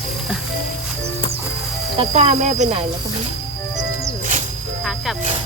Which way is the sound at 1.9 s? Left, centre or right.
Right.